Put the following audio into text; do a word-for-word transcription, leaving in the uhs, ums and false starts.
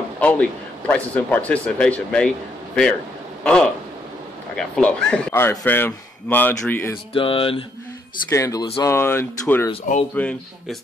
Only. Prices and participation may vary. Uh, I got flow. All right, fam. Laundry is done. Scandal is on. Twitter is open. It's